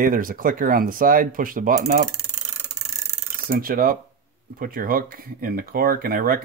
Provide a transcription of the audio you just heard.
There's a clicker on the side. Push the button up, cinch it up, put your hook in the cork, and I